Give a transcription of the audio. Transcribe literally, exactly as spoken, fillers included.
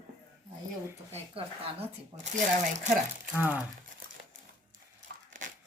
હા, એવું તો કઈ કરતા નથી, પણ પહેરાવાય ખરા. હા.